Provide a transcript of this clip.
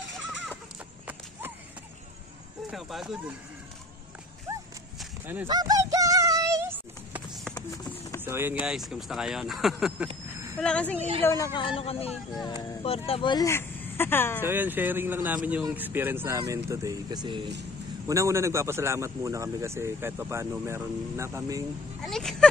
Pagod eh. Ano? Bye-bye, guys! So yun guys, kamusta kayo? Wala kasing ilaw, naka ano kami. Yan. Portable. So yun, sharing lang namin yung experience namin today kasi unang-una nagpapasalamat muna kami kasi kahit papaano meron na kaming Alika.